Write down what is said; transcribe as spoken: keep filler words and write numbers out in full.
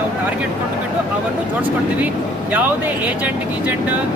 ನಾವು ಟಾರ್ಗೆಟ್ ಕೊಟ್ಟುಬಿಟ್ಟು ಅವನ್ನು ಜೋಡಿಸ್ಕೊಡ್ತೀವಿ. ಯಾವುದೇ ಏಜೆಂಟ್ ಗೀಜೆಂಟ್.